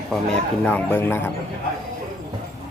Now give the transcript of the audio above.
พ่อแม่พี่น้องเบิ่งนะครับ